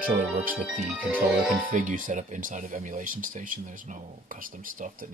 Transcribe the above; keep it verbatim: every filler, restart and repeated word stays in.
So it works with the controller config you set up inside of EmulationStation. There's no custom stuff that